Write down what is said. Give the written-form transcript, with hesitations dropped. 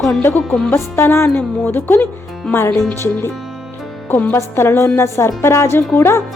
కొండకు కుంభస్థలాన్ని మోదుకొని మరణించింది. కుంభస్థలంలో ఉన్న సర్పరాజం కూడా